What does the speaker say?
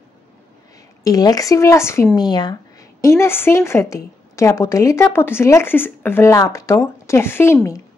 Η λέξη βλασφημία είναι σύνθετη και αποτελείται από τις λέξεις βλάπτω και φήμη.